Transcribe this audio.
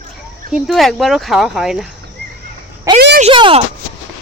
কিন্তু একবারও খাওয়া হয় না। এই এসো।